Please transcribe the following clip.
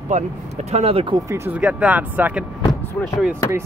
Button, a ton of other cool features. We'll get that in a second. Just want to show you the space.